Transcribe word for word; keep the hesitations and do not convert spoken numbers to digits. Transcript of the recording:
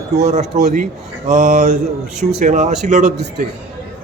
किंवा राष्ट्रवादी अ, शिवसेना अशी लढत दिसते.